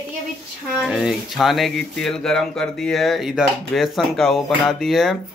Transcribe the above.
छानेगी, तेल गरम कर दी है, इधर बेसन का वो बना दी है।